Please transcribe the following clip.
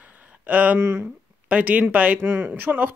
Bei den beiden schon auch.